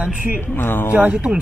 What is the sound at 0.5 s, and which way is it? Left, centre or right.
Speech, left.